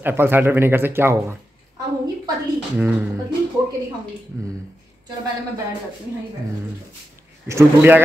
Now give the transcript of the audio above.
Apple cider vinegar से क्या होगा? अब होंगी पतली, पतली होके दिखाऊंगी। चलो पहले मैं बैठ जाती हूँ, यहीं बैठ। स्टूल टूट जाएगा।